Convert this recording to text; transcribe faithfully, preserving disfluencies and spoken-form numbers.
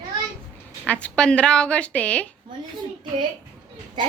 आज पंधरा ऑगस्ट आहे. म्हणून सुट्टी आहे.